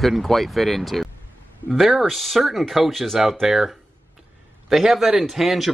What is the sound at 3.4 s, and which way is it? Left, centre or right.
Speech, centre.